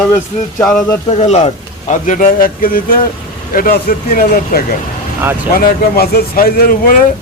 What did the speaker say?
বেশি 4000 টাকা লাখ, আর যেটা 1 কেজিতে এটা আছে 3000 টাকা। আচ্ছা, মানে একটা মাছের সাইজের উপরে।